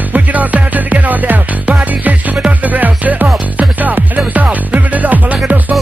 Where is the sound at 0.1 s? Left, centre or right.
Right.